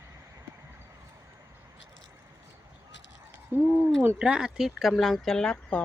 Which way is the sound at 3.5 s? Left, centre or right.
Right.